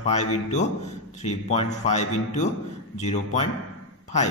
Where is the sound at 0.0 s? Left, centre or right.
Centre.